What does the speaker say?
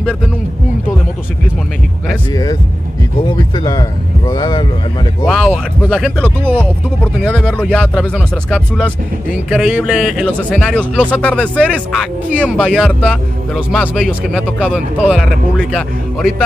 Convierte en un punto de motociclismo en México, ¿crees? Así es. ¿Y cómo viste la rodada al malecón? Wow, pues la gente tuvo oportunidad de verlo ya a través de nuestras cápsulas. Increíble en los escenarios, los atardeceres aquí en Vallarta, de los más bellos que me ha tocado en toda la República. Ahorita.